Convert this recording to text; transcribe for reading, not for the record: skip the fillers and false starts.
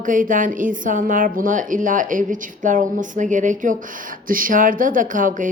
Eden insanlar, buna illa evli çiftler olmasına gerek yok. Dışarıda da kavga